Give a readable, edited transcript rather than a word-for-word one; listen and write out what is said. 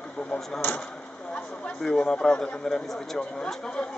Bo można było naprawdę ten remis wyciągnąć.